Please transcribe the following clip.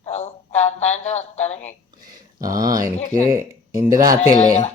താത്താന്റെ വർത്താനം. ആ, എനിക്ക് എന്റെ താത്തയല്ലേ.